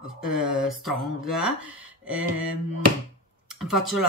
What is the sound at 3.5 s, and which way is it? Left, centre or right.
Speech, centre.